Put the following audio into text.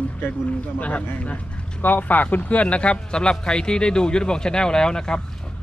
ใจบุญก็มาแบ่งให้ นะก็ฝากเพื่อนๆนะครับสำหรับใครที่ได้ดูยุทธพงศ์ Channel แล้วนะครับ